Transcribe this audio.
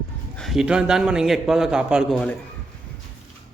ఇటువంటి దాన్ని మనం ఇంకా ఎక్కువగా కాపాడుకోవాలి.